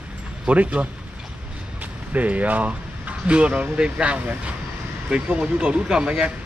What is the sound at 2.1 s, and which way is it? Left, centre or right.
Speech, right.